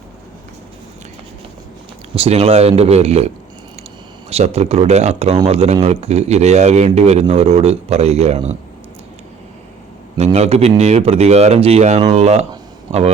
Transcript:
മുസ്ലിങ്ങളായതിന്റെ പേരിൽ ശത്രുക്കളുടെ അക്രമമർദ്ദനങ്ങൾക്ക് ഇരയാകേണ്ടി വരുന്നവരോട് പറയുകയാണ്, നിങ്ങൾക്ക് പിന്നീട് പ്രതികാരം ചെയ്യാനുള്ള